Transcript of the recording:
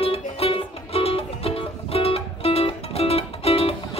(no speech)